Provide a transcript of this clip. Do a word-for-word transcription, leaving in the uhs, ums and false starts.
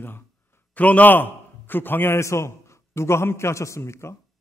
그러나 그 광야에서 누가 함께 하셨습니까?